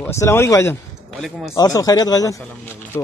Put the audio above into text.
अस्सलाम वालेकुम भाईजान। वालेकुम। और सब खैरियत भाईजान? तो।